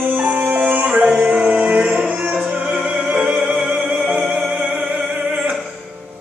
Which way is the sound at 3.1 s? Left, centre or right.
Right.